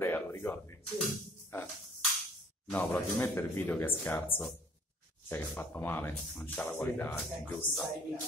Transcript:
Lo ricordi? Sì. No, probabilmente è il video che è scarso, cioè che è fatto male, non c'ha la qualità giusta.